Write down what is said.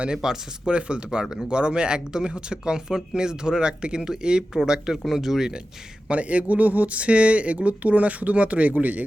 Purchase করে ফেলতে পারবেন। গরমে একদমই হচ্ছে কমফোর্টনেস ধরে রাখতে কিন্তু এই প্রোডাক্টের কোনো জুড়ি নেই। মানে এগুলো হচ্ছে, এগুলোর তুলনা শুধুমাত্র এগুলোই।